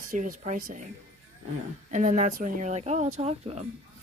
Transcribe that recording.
You his pricing. And then that's when you're like, oh, I'll talk to him.